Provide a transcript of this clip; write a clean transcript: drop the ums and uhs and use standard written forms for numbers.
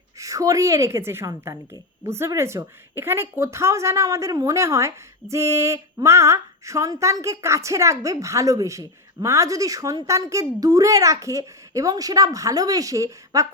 সরিয়ে রেখেছে সন্তানকে, বুঝতে পেরেছো? এখানে কোথাও যেন আমাদের মনে হয় যে মা সন্তানকে কাছে রাখবে ভালোবেসে। মা যদি সন্তানকে দূরে রাখে এবং সেটা ভালোবেসে বা।